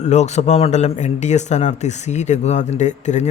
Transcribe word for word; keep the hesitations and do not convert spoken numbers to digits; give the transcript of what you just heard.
ലോക്സഭാ മണ്ഡലം N D A സ്ഥാനാർത്ഥി C രഘുനാഥിന്റെ.